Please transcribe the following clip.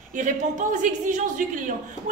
Il répond pas aux exigences du client.